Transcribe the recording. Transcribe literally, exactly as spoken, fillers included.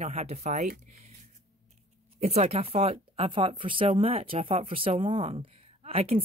Don't have to fight. It's like I fought, I fought for so much. I fought for so long. I can